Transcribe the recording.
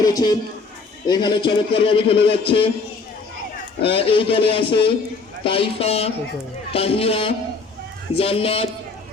করেছে, এখানে চমৎকারভাবে খেলে যাচ্ছে। এই দলে আছে তাইফা, তাহিয়া, জান্নাত।